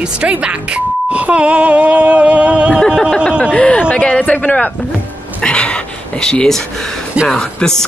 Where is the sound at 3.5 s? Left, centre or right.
Centre.